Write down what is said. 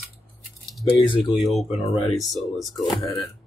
Basically open already, so let's go ahead and